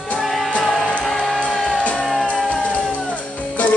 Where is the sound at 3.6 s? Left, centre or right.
Left.